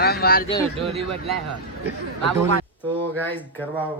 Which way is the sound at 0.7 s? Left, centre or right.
Centre.